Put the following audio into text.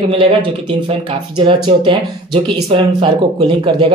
मिलेगा, जो कि 3 फैन काफी ज्यादा अच्छे होते हैं, जो कि इस वाले एम्पलीफायर को कूलिंग कर देगा।